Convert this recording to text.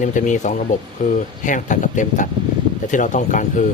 นี่มันจะมี 2 ระบบคือแห้งตัดกับเต็มตัด แต่ที่เราต้องการคือ